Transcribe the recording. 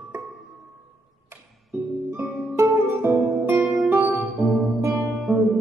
(no speech)